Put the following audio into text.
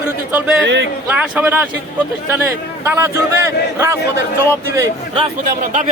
বিরতি চলবে, ক্লাস হবে না, শিক্ষা প্রতিষ্ঠানে তালা ঝুলবে, রাজপথের জবাব দিবে। রাজপথে আমরা দাবি।